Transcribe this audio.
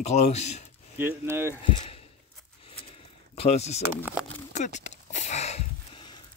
Close. Getting there. Close to some good stuff.